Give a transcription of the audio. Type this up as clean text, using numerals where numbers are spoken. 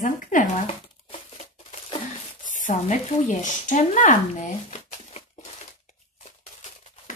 Zamknęła. Co my tu jeszcze mamy?